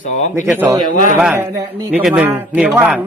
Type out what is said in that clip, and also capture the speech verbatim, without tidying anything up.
สอง นี่เกียร์สอง เกียร์ว่าง ว่าง เนี่ย นี่เกียร์หนึ่งนี่ก็ว่าง